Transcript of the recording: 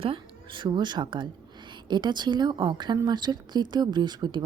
শুভ সকাল। এটা ছিল অঘ্রাণ মাসের তৃতীয় বৃহস্পতিবার।